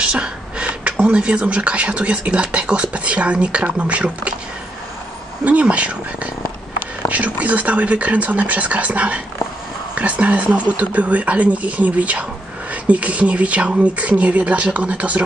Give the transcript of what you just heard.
Czy one wiedzą, że Kasia tu jest i dlatego specjalnie kradną śrubki? No nie ma śrubek. Śrubki zostały wykręcone przez krasnale. Krasnale znowu tu były, ale nikt ich nie widział. Nikt ich nie widział, nikt nie wie, dlaczego one to zrobiły.